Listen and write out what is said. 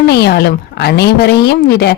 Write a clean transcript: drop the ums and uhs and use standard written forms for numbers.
கருணையாலும் அனைவரையும் விட.